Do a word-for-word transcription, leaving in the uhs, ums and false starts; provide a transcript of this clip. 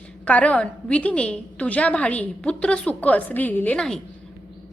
कारण विधीने तुझ्या भाळी पुत्र सुखच लिहिलेले नाही.